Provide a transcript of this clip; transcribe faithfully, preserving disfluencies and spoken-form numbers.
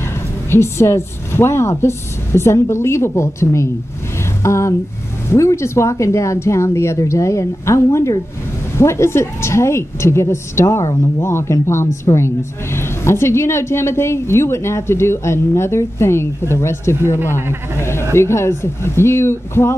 He says, wow, this is unbelievable to me. Um, we were just walking downtown the other day, and I wondered, what does it take to get a star on the walk in Palm Springs? I said, you know, Timothy, you wouldn't have to do another thing for the rest of your life because you qualify.